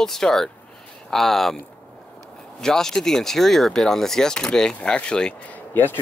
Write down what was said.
Start. Josh did the interior a bit on this yesterday, actually.